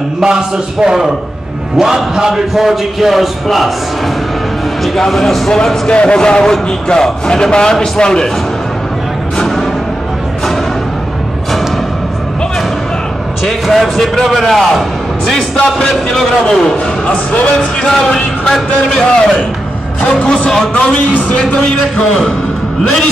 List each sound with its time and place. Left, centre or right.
0.2 s a man's voice: centre
4.8 s a man's voice: centre
5.5 s a man's voice: centre
13.4 s a man's voice: centre
17.1 s speech: left
17.8 s a man's voice: centre